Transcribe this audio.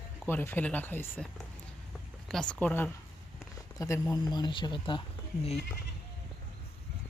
করে ফেলে রাখা হয়েছে। কাজ করার তাদের মন মানসিকতা নেই।